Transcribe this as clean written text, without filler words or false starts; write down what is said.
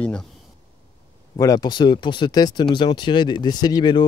Voilà, pour ce test, nous allons tirer des Selibello